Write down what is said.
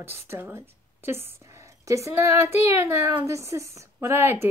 Just an idea now. This is what I did.